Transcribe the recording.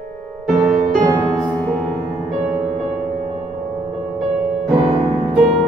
(no speech)